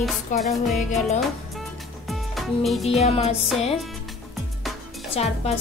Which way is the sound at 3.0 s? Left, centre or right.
Left.